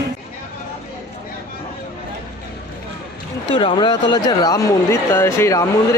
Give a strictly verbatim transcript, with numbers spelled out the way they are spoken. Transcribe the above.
কিন্তু রামরাজাতলার যে রাম মন্দির, তা সেই রাম মন্দির।